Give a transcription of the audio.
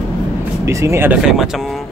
Di sini ada kayak macam